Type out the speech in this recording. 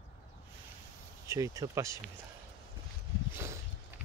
저희 텃밭입니다.